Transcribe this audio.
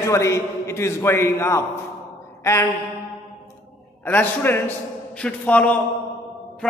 Gradually it is going up, and the students should follow.